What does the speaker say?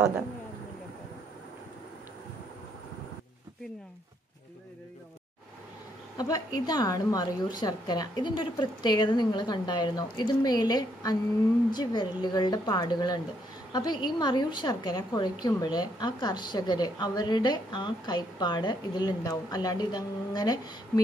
അപ്പോൾ ഇതാണ് മറയൂർ ശർക്കര. ഇതിന്റെ ഒരു പ്രത്യേകത നിങ്ങൾ കണ്ടായിരുന്നോ? ഇത് മേലെ 5 വിരലുകളുടെ പാടുകളുണ്ട്. അപ്പോൾ ഈ മറയൂർ ശർക്കര കുഴയ്ക്കുമ്പോൾ ആ കർഷകർ അവരുടെ ആ കൈപ്പാട് ഇതിലുണ്ടാവും. അല്ലാണ്ട് ഇതങ്ങനെ.